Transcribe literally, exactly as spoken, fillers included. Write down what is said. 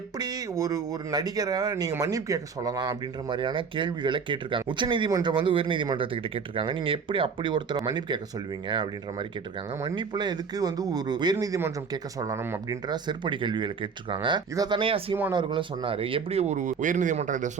எப்படி ஒரு ஒரு நடிகரை நீங்க மன்னிப்பு கேட்க சொல்லலாம் அப்படின்ற மாதிரியான கேள்விகளை கேட்டிருக்காங்க. உச்சநீதிமன்றம் வந்து உயர்நீதிமன்றத்துக்கிட்ட கேட்டிருக்காங்க, நீங்க எப்படி அப்படி ஒருத்தர் மன்னிப்பு கேட்க சொல்வீங்க அப்படின்ற மாதிரி கேட்டிருக்காங்க. மன்னிப்புல எதுக்கு வந்து ஒரு உயர்நீதிமன்றம் கேட்க சொல்லணும் அப்படின்ற செருப்படி கேள்விகளை கேட்டிருக்காங்க. இதை தனியா சீமான் அவர்களும் சொன்னாரு, எப்படி ஒரு உயர்நீதிமன்றம் இதை